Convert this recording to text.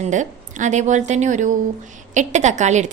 അതേപോലെ തന്നെ ഒരു 8 തക്കാളി എടുത്തിട്ടുണ്ട്.